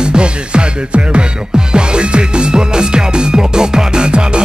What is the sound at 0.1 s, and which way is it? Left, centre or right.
Music, right.